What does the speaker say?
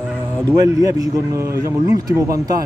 Duelli epici con, diciamo, l'ultimo Pantani.